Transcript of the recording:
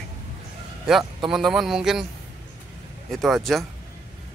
Ya teman-teman, mungkin itu aja.